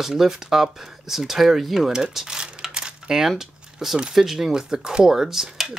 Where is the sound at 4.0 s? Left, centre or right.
Centre.